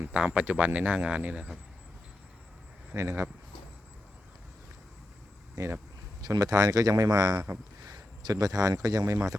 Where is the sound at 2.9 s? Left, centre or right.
Right.